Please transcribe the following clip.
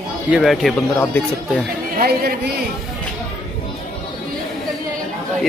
ये बैठे बंदर, आप देख सकते हैं। भाई इधर भी।